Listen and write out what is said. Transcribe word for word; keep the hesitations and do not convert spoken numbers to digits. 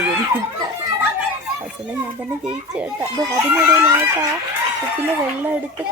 അവസാനം ഞാൻ തന്നെ ജയിച്ചു കേട്ടോ. അത് അതിനിടയിലായിട്ട് ആ കുപ്പിലെ വെള്ളം എടുത്ത്.